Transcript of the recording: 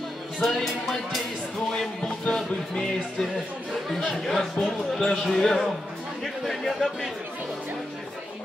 Взаимодействуем, будто бы вместе, дышим, как будто живем. Некоторые неодобрительно.